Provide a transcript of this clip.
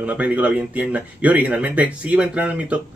Una película bien tierna. Y originalmente sí iba a entrar en mi top.